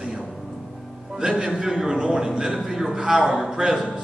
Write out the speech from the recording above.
Them. Let them feel your anointing. Let them feel your power, your presence.